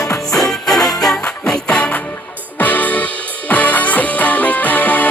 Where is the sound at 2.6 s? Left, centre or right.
Left.